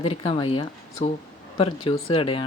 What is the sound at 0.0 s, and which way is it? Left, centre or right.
Speech, centre.